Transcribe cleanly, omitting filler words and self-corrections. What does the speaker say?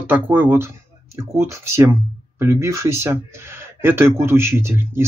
Такой вот якут, всем полюбившийся. Это якут-учитель. И